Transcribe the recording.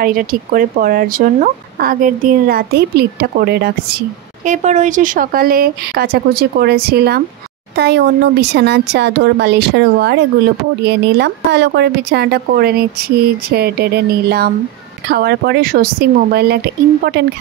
শাড়িটা ঠিক করে পরার জন্য আগের দিন রাতেই প্লিটটা করে রাখছি। এরপর ওই যে সকালে কাচাকুচি করেছিলাম, তাই অন্য বিছানার চাদর, বালিশের ওয়ার এগুলো পরিয়ে নিলাম। ভালো করে বিছানাটা করে নিচ্ছি, ঝেড়ে টেড়ে নিলাম। খাওয়ার পরে স্বস্তিক মোবাইলে একটা ইম্পর্টেন্ট।